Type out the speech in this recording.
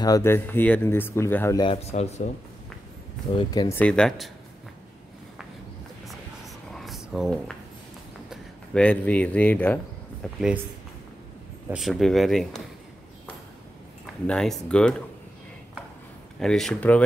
Have the here in the school we have labs also, so we can see that. So where we read, the place that should be very nice, good, and it should provide.